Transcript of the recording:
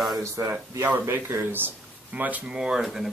Is that the Albert Baker is much more than a